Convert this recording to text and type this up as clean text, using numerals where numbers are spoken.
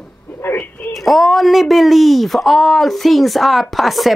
Only believe, all things are possible.